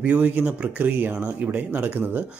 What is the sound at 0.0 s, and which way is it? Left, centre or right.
Speech, centre.